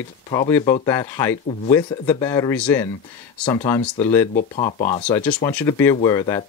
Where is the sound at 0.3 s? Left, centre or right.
Centre.